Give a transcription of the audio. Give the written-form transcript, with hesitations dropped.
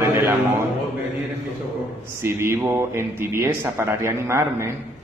Del amor, Venir en mi socorro. Si vivo en tibieza para reanimarme.